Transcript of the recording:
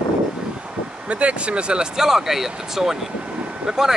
Me teeksime sellest jalakäijate tsooni. Me paneks.